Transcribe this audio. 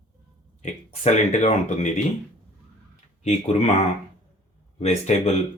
ఎక్సలెంట్గా ఉంటుంది ఇది. ఈ కుర్మా వెజిటేబుల్.